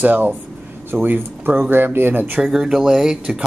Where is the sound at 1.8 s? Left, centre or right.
Right.